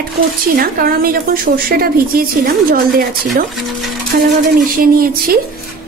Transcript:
করছি না, কারণ আমি যখন সর্ষেটা ভিজিয়েছিলাম জল দেওয়া ছিল। ভালোভাবে মিশিয়ে নিয়েছি।